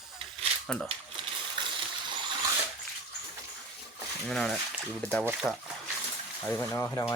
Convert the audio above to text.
കണ്ടോ, ഇങ്ങനെയാണ് ഇവിടുത്തെ അവസ്ഥ. അതിമനോഹരമായ.